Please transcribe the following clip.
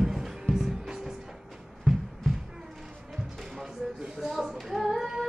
这是什么？